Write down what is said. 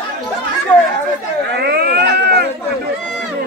Arrêtez.